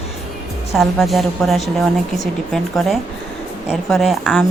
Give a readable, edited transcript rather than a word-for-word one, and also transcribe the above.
চাল ভাজার উপর আসলে অনেক কিছু ডিপেন্ড করে। এরপরে।